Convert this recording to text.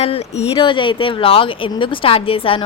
ఈరోజు అయితే వ్లాగ్ ఎందుకు స్టార్ట్ చేశాను.